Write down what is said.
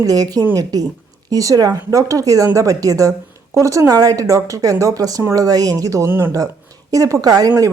ലേഖയും ഞെട്ടി. ഈശ്വര, ഡോക്ടർക്ക് ഇതെന്താ പറ്റിയത്? കുറച്ച് നാളായിട്ട് ഡോക്ടർക്ക് എന്തോ പ്രശ്നമുള്ളതായി എനിക്ക് തോന്നുന്നുണ്ട്. ഇതിപ്പോൾ കാര്യങ്ങൾ.